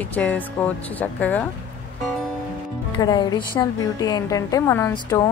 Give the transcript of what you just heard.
చేసుకోవచ్చు చక్కగా. ఇక్కడ అడిషనల్ బ్యూటీ ఏంటంటే మనం స్టోన్.